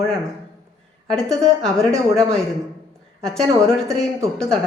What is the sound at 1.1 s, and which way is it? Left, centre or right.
A woman's voice, centre.